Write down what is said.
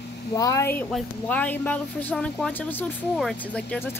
Why in Battle for Sonic Watch Episode 4? It's like there's a